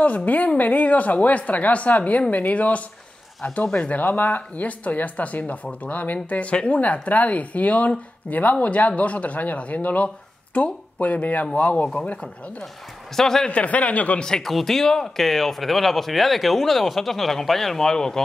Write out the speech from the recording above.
Bienvenidos a vuestra casa, bienvenidos a Topes de Gama. Y esto ya está siendo afortunadamente una tradición. Llevamos ya 2 o 3 años haciéndolo. Tú puedes venir al Mobile World Congress con nosotros. Este va a ser el tercer año consecutivo que ofrecemos la posibilidad de que uno de vosotros nos acompañe en el Mobile World.